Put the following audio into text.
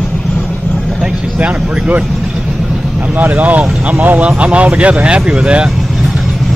I think she's sounding pretty good. I'm not at all. I'm altogether happy with that.